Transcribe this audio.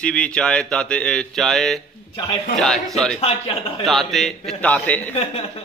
भी चाय ताते चाय चाय सॉरी ताते ताते।